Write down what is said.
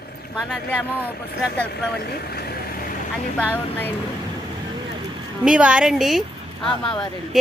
మన గ్రామం పుష్కరాలకు వెళ్తున్నామండి. అన్నీ బాగున్నాయండి. మీ వారండి? మా వారండి.